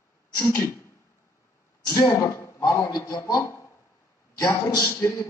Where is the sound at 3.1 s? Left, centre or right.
Left.